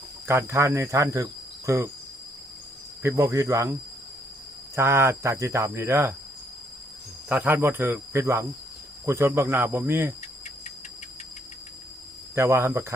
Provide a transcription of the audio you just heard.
การทานนี่ทานถึก บ่ผิดหวัง ถ้าติดตามนี่เด้อ ถ้าทานบ่ถึกผิดหวัง กุศลเบื้องหน้าบ่มี แต่ว่าหันไป